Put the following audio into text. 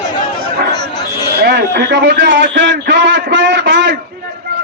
এই ঠিক আছে, আসেন জোয়াস ভাইয়ের ভাই।